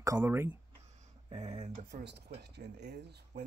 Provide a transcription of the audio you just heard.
Coloring. And the first question is, when